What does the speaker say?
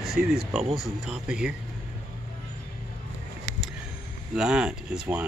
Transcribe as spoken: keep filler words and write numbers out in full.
See these bubbles on top of here? That is why.